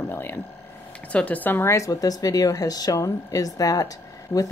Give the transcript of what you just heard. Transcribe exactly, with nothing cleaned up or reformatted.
Million. So to summarize, what this video has shown is that with